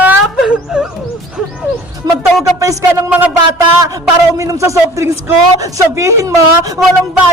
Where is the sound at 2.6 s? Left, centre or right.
Right.